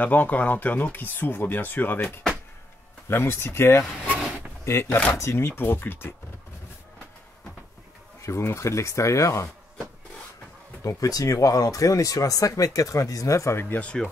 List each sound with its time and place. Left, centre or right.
0.0 s speech: left
4.8 s speech: left
5.1 s speech: left
8.2 s speech: left
10.8 s speech: left
13.7 s speech: centre